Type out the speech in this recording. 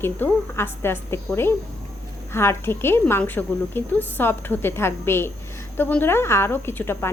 কিন্তু আস্তে আস্তে করে হাড় থেকে মাংসগুলো কিন্তু সফট হতে থাকবে। তো বন্ধুরা, আরও কিছুটা পানি।